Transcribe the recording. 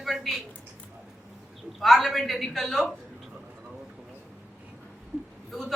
Parliament ఎన్నికల్లో.